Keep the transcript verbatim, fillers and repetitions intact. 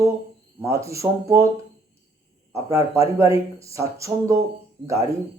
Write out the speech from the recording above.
মাতৃসম্পদ, আপনার পারিবারিক স্বাচ্ছন্দ্য, গাড়ি।